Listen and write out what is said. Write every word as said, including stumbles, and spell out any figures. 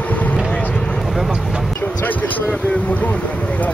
Schon zeitgesteuerte Motoren.